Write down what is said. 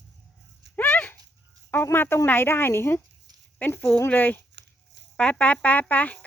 ฮะ ออกมาตรงไหนได้นี่ฮึเป็นฝูงเลย ไปไปไปไป